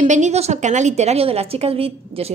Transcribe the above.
Bienvenidos al canal literario de las chicas Brit. Yo soy